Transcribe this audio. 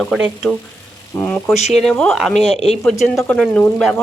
করে একটু কষিয়ে নেব। আমি এই পর্যন্ত কোনো নুন ব্যবহার।